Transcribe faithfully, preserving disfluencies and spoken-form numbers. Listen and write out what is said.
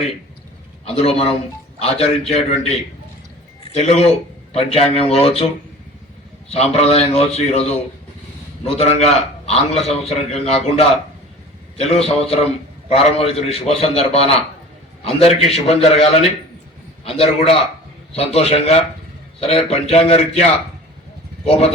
అందులో మనం ఆచరించేటువంటి తెలుగు పంచాంగం కావచ్చు, సాంప్రదాయం కావచ్చు, ఈరోజు నూతనంగా ఆంగ్ల సంవత్సరం కాకుండా తెలుగు సంవత్సరం ప్రారంభమవుతున్న శుభ సందర్భాన అందరికీ శుభం జరగాలని, అందరూ కూడా సంతోషంగా, సరే, పంచాంగ రీత్యా కోప.